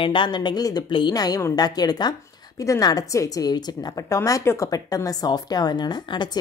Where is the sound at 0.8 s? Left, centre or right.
Left.